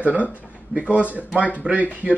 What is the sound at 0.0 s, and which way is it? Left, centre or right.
Speech, right.